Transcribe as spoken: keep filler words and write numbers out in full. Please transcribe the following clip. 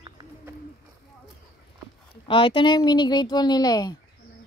Oh, ito na yung mini Great Wall nila eh.